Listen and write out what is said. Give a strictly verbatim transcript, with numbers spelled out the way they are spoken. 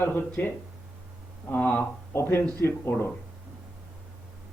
হচ্ছে offensive odour.